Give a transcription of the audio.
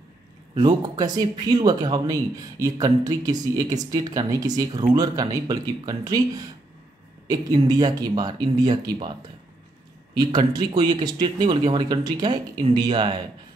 लोग को कैसे फील हुआ कि हम नहीं, ये कंट्री किसी एक स्टेट का नहीं, किसी एक रूलर का नहीं, बल्कि कंट्री एक इंडिया की बात है। ये कंट्री कोई एक स्टेट नहीं, बल्कि हमारी कंट्री क्या है, एक इंडिया है।